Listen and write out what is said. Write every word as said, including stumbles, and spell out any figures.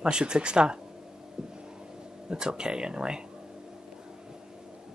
I should fix that. It's okay anyway.